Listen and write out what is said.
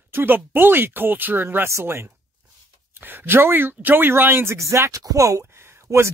to the bully culture in wrestling. Joey Ryan's exact quote was,